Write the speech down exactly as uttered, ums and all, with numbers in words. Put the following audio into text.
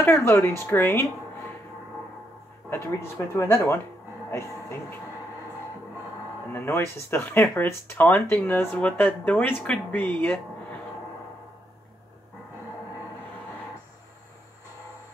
Loading screen. After we just went through another one, I think. And the noise is still there. It's taunting us what that noise could be.